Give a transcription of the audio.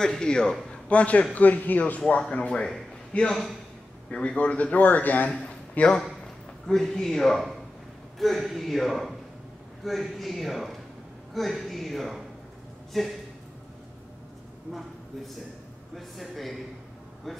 Good heel. Bunch of good heels walking away. Heel. Here we go to the door again. Heel. Good heel. Good heel. Good heel. Good heel. Sit. Come on. Good sit. Good sit, baby. Good.